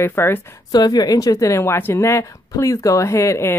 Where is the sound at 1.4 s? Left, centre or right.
Left.